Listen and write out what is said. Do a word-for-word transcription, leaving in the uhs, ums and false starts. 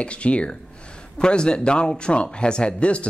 Next year. President Donald Trump has had this to